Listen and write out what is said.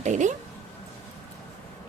ఇది.